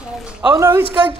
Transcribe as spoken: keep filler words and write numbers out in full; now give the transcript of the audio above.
Oh no, he's going.